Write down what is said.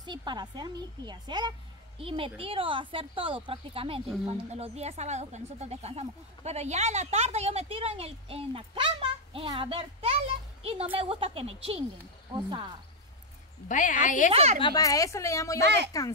Sí, para hacer mis quehaceres y me tiro a hacer todo prácticamente, cuando los días sábados que nosotros descansamos. Pero ya en la tarde yo me tiro en la cama, a ver tele, y no me gusta que me chinguen. O sea, vaya, a eso le llamo yo descansar.